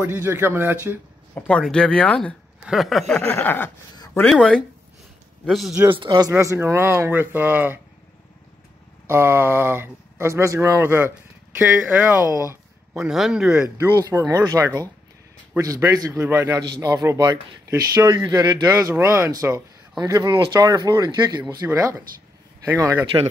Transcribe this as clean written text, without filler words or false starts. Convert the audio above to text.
DJ coming at you. My partner Devion. But anyway, this is just us messing around with a KL100 dual sport motorcycle, which is basically right now just an off-road bike to show you that it does run. So I'm gonna give it a little starter fluid and kick it, and we'll see what happens. Hang on, I gotta turn the